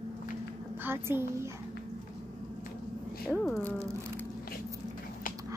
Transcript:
A party. Ooh.